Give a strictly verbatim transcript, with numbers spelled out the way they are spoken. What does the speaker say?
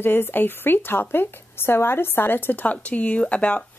It is a free topic, so I decided to talk to you about